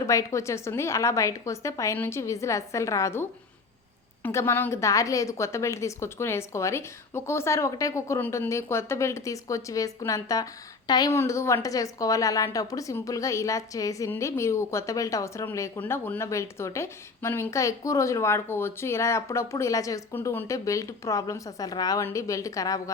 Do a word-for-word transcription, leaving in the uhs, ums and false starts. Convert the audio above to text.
బయటకు వచ్చేస్తుంది. అలా బయటకు వస్తే పైనుంచి విజిల్ అస్సలు రాదు. ఇంకా మనం ఇంక దారి లేదు, కొత్త బెల్ట్ తీసుకొచ్చుకొని వేసుకోవాలి. ఒక్కోసారి ఒకటే కుక్కర్ ఉంటుంది, కొత్త బెల్ట్ తీసుకొచ్చి వేసుకున్నంత టైం ఉండదు, వంట చేసుకోవాలి. అలాంటప్పుడు సింపుల్గా ఇలా చేసింది మీరు కొత్త బెల్ట్ అవసరం లేకుండా ఉన్న బెల్ట్ తోటే మనం ఇంకా ఎక్కువ రోజులు వాడుకోవచ్చు. ఇలా అప్పుడప్పుడు ఇలా చేసుకుంటూ ఉంటే బెల్ట్ ప్రాబ్లమ్స్ అసలు రావండి, బెల్ట్ ఖరాబ్.